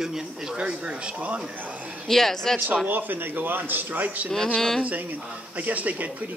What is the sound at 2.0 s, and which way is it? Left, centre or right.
Speech, centre.